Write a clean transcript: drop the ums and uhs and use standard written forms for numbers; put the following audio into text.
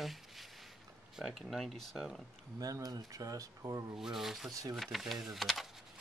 Back in 97. Amendment of trust, pour over wills. Let's see what the date of the.